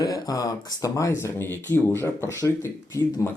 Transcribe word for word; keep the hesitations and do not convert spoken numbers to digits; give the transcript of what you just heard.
А, кастомайзерні, які вже прошиті під.